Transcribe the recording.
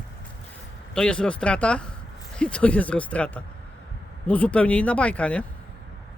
To jest roztrata i to jest roztrata. No zupełnie inna bajka, nie?